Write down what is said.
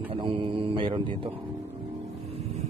Anong mayroon dito.